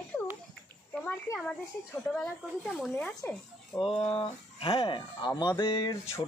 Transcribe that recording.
তোমার কি আমাদের সেই ছোটবেলার কবিতা মনে আছে? ও হ্যাঁ, আমাদের ছোট।